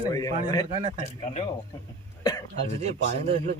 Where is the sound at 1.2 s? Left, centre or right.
Centre.